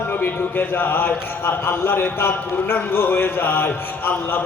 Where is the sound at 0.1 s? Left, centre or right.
Left.